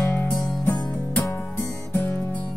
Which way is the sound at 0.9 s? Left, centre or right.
Left.